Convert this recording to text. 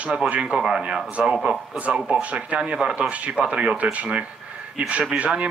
Podziękowania za upowszechnianie wartości patriotycznych i przybliżanie.